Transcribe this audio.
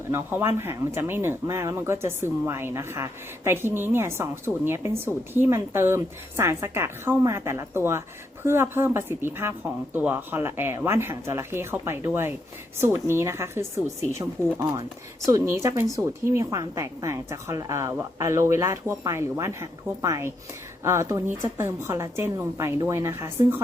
เนาะเพราะว่านหางมันจะไม่เหนอะมากแล้วมันก็จะซึมไวนะคะ แต่ทีนี้เนี่ยสองสูตรนี้เป็นสูตรที่มันเติมสารสกัดเข้ามาแต่ละตัวเพื่อเพิ่มประสิทธิภาพของตัวคอลลาว่านหางจระเข้เข้าไปด้วย สูตรนี้นะคะคือสูตรสีชมพูอ่อน สูตรนี้จะเป็นสูตรที่มีความแตกต่างจากอะโลเวล่าทั่วไปหรือว่านหางทั่วไป ตัวนี้จะเติมคอลลาเจนลงไปด้วยนะคะ ซึ่งคอ